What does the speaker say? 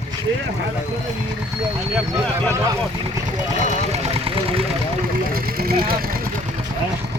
એ 720 રૂપિયા.